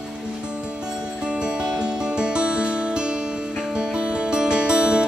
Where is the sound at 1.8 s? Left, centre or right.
Centre.